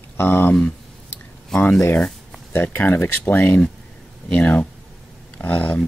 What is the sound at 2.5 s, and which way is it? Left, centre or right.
Speech, left.